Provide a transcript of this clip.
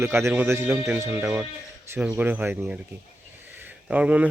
কাজের মধ্যে ছিলাম, টেনশনটা আবার সেভাবে করে হয়নি আর কি। তো আমার মনে।